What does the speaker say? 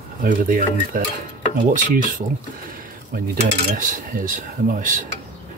over the end there. Now what's useful when you're doing this is a nice